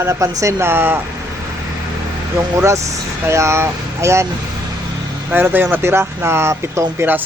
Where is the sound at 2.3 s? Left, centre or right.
Right.